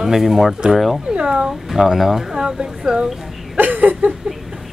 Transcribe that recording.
Maybe more thrill? No. Oh, no? I don't think so.